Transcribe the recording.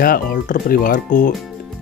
क्या ऑल्टर परिवार को